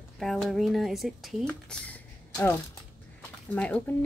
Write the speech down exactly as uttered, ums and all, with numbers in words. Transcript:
Ballerina, is it Tate? Oh, am I opening?